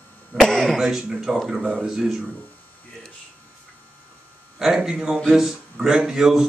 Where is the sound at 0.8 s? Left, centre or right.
Centre.